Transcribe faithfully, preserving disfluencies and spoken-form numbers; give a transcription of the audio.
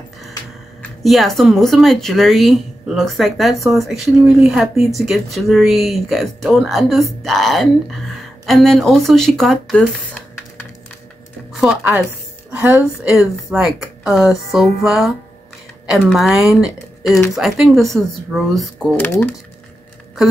Yeah, so most of my jewelry looks like that. So I was actually really happy to get jewelry. You guys don't understand. And then also she got this for us. Hers is like a silver and mine is, I think this is rose gold, because